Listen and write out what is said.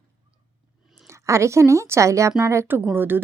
আর এখানে চাইলে আপনারা একটু গুঁড়ো দুধ।